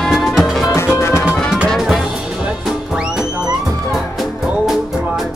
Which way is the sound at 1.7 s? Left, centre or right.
Centre.